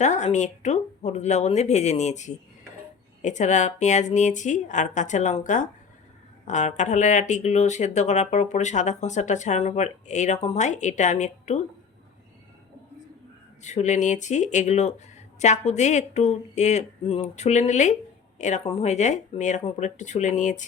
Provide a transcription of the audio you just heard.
আমি একটু হলুদ লবণ দিয়ে ভেজে নিয়েছি। এছাড়া পেঁয়াজ নিয়েছি আর কাঁচা লঙ্কা। আর কাঁঠালের আটিগুলো সেদ্ধ করার পর উপরে সাদা খোসাটা ছাড়ানোর পর এইরকম হয়, এটা আমি একটু ছুলে নিয়েছি। এগুলো চাকু দিয়ে একটু ছুলে নিলেই এরকম হয়ে যায়। আমি এরকম করে একটু ছুলে নিয়েছি।